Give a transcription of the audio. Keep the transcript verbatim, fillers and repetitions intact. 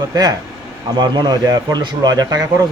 আমার মনে হয় যে পনেরো ষোলো হাজার টাকা খরচ।